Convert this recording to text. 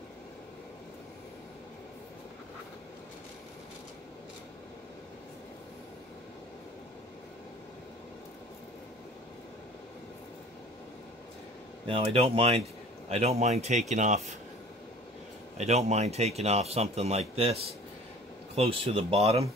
Now I don't mind taking off something like this close to the bottom.